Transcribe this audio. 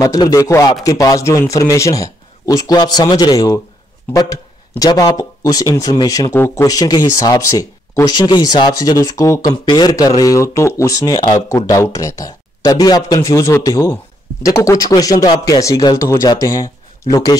मतलब देखो, आपके पास जो इन्फॉर्मेशन है उसको आप समझ रहे हो, बट जब आप उस इंफॉर्मेशन को क्वेश्चन के हिसाब से जब उसको कंपेयर कर रहे हो तो उसमें आपको डाउट रहता है, तभी आप कंफ्यूज होते हो। देखो, कुछ क्वेश्चन तो आपके ऐसे ही गलत हो जाते हैं। लोकेशन।